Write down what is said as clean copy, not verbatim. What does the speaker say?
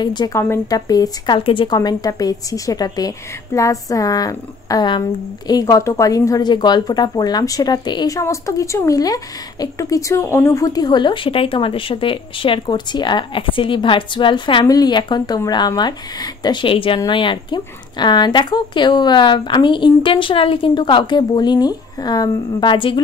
যে কমেন্টটা পেয়েছি, কালকে যে কমেন্টটা পেয়েছি সেটাতে, প্লাস এই গত কদিন ধরে যে গল্পটা পড়লাম সেটাতে, এই সমস্ত কিছু মিলে একটু কিছু অনুভূতি হলো, সেটাই তোমাদের সাথে শেয়ার করছি। Actually virtual family এখন তোমরা আমার, তো সেই জন্যই আর কি। দেখো, কেউ আমি ইন্টেনশনালি কিন্তু কাউকে বলিনি, বা যেগুলো।